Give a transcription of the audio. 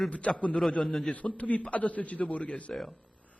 붙잡고 늘어졌는지 손톱이 빠졌을지도 모르겠어요.